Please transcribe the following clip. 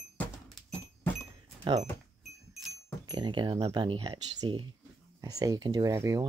Oh, gonna get on the bunny hutch. See, I say you can do whatever you want.